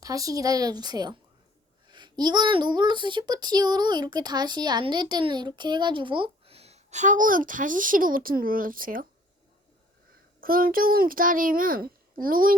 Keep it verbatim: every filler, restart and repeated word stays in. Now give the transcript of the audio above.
다시 기다려주세요. 이거는 로블록스 Shift U로 이렇게 다시 안 될 때는 이렇게 해가지고 하고 여기 다시 시도 버튼 눌러주세요. 그럼 조금 기다리면 로그인.